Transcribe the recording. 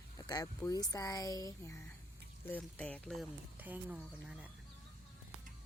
แล้วก็เอาปุ๋ยใส่เนี่ยค่ะ เริ่มแตกเริ่มแทงหน่อขึ้นมาแล้ว